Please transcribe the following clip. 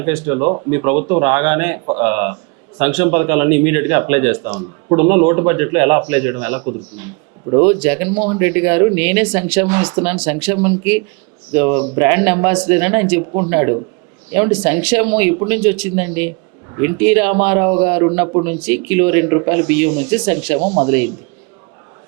మేనిఫెస్టోలో మీ ప్రభుత్వం రాగానే సంక్షేమ పథకాలన్నీ ఇమీడియట్గా అప్లై చేస్తా ఉన్నారు. ఇప్పుడున్న లోటు బడ్జెట్లో ఎలా అప్లై చేయడం ఎలా కుదురుతుంది? ఇప్పుడు జగన్మోహన్ రెడ్డి గారు నేనే సంక్షేమం ఇస్తున్నాను, సంక్షేమానికి బ్రాండ్ అంబాసిడర్ అని ఆయన చెప్పుకుంటున్నాడు. ఏమంటే సంక్షేమం ఎప్పటి నుంచి వచ్చిందండి? ఎన్టీ రామారావు గారు ఉన్నప్పటి నుంచి కిలో 2 రూపాయల బియ్యం నుంచి సంక్షేమం మొదలైంది.